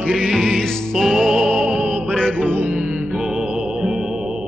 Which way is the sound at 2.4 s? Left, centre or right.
Right.